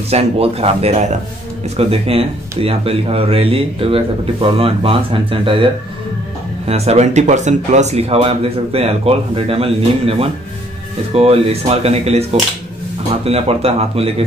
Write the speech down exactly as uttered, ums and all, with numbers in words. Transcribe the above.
Saint बहुत ख़राब दे रहा है। इसको देखें तो यहाँ पे लिखा है really problem advance hand sanitizer seventy percent plus लिखा हुआ है, आप देख सकते हैं। Alcohol hundred M L, नीम लेमन। इसको इस्तेमाल करने के लिए इसको हाथ में लेना पड़ता है, हाथ में लेके।